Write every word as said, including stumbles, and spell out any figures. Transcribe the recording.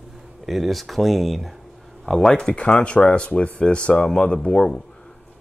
It is clean. I like the contrast with this, uh, motherboard.